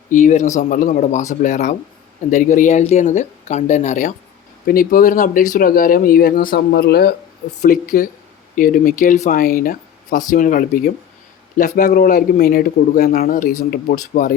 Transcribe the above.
ഈ വരുന്ന സമ്മറിൽ നമ്മുടെ ബാഴ്സ പ്ലെയർ ആവും. എന്തായിരിക്കും റിയാലിറ്റി എന്നത് കണ്ടു തന്നെ അറിയാം. പിന്നെ ഇപ്പോൾ വരുന്ന അപ്ഡേറ്റ്സ് പ്രകാരം ഈ വരുന്ന സമ്മറിൽ ഫ്ലിക്ക് ഈ ഒരു മിക്കേൽ ഫായിനെ ഫസ്റ്റ് ടീമിന് കളിപ്പിക്കും. ലെഫ്റ്റ് ബാക്ക് റോളായിരിക്കും മെയിനായിട്ട് കൊടുക്കുക എന്നാണ് റീസെൻറ്റ് റിപ്പോർട്ട്സ് പറയുന്നത്.